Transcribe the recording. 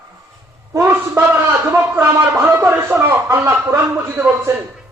পুরুষ বাবারা, যুবকরা আমার ভালো করে শোনো, আল্লাহ কোরআন মজিদে বলছেন।